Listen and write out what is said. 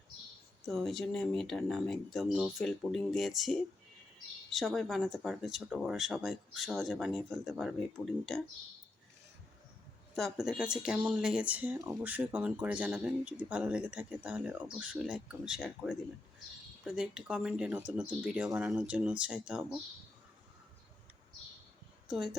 তো এই জন্যে আমি এটার নাম একদম no fail pudding দিয়েছি। সবাই বানাতে পারবে, ছোট বড় সবাই খুব সহজে বানিয়ে ফেলতে পারবে এই পুডিংটা। তো আপনাদের কাছে কেমন লেগেছে অবশ্যই কমেন্ট করে জানাবেন। যদি ভালো লেগে থাকে তাহলে অবশ্যই like, comment, share করে দিবেন। আপনাদের একটি কমেন্টে নতুন নতুন ভিডিও বানানোর জন্য উৎসাহিত হব। তো এই।